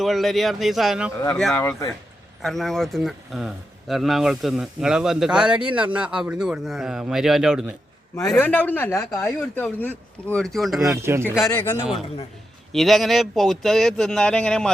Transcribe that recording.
വെള്ളരി പറഞ്ഞ ഈ സാധനം? അത് എറണാകുളത്തെ. എറണാകുളത്തുനിന്ന്. എറണാകുളത്ത് നിന്ന്. നിങ്ങളെ ബന്ധുക്കൾ? കാലടി എന്ന് പറഞ്ഞാൽ അവിടുന്ന് കൊടുക്കുന്നതാണ്. മരുവാന്റെ അവിടുന്ന്. മരുവന്റെ അവിടുന്നല്ല, കായ് കൊടുത്ത് അവിടുന്ന് മേടിച്ചു കൊണ്ടുവരണം. കൃഷിക്കാരെയൊക്കെ ഒന്ന് കൊണ്ടുവരണം. ഇതെങ്ങനെ പൗത്തത് തിന്നാലെങ്ങനെ?